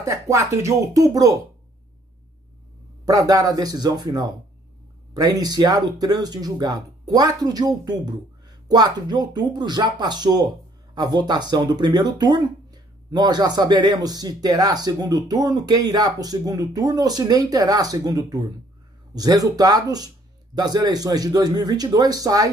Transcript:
Até 4 de outubro para dar a decisão final, para iniciar o trânsito em julgado. 4 de outubro. 4 de outubro já passou a votação do primeiro turno. Nós já saberemos se terá segundo turno, quem irá para o segundo turno ou se nem terá segundo turno. Os resultados das eleições de 2022 saem.